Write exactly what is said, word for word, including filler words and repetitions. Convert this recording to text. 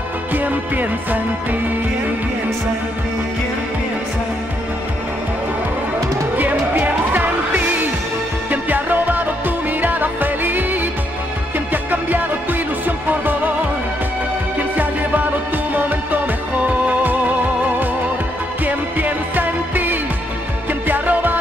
¿Quién piensa en ti? ¿Quién piensa en ti? ¿Quién piensa en ti? ¿Quién piensa en ti? ¿Quién te ha robado tu mirada feliz? ¿Quién te ha cambiado tu ilusión por dolor? ¿Quién se ha llevado tu momento mejor? ¿Quién piensa en ti? ¿Quién te ha robado?